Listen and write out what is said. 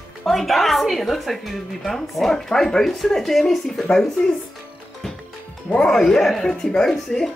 Oh, bouncy. It looks like it would be bouncy. Oh, try bouncing it, Jamie. See if it bounces. Wow, yeah, pretty bouncy.